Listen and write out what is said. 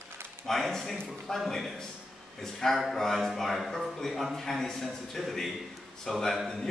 My instinct for cleanliness is characterized by a perfectly uncanny sensitivity so that the